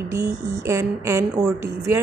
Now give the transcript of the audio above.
D, E, N, N or T. Where